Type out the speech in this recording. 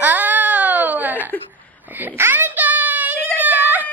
Oh! Okay.